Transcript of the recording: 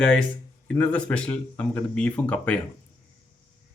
Guys, ഇന്നത്തെ special നമുക്കിത് ബീഫും കപ്പയാണ്.